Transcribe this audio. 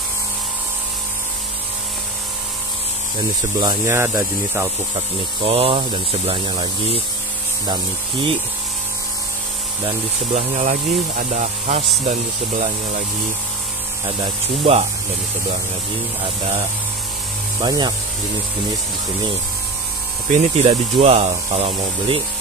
Dan di sebelahnya ada jenis alpukat Niko, dan sebelahnya lagi Damiki, dan di sebelahnya lagi ada Has, dan di sebelahnya lagi ada Cuba, dan di sebelahnya lagi ada banyak jenis-jenis di sini. Tapi ini tidak dijual, kalau mau beli.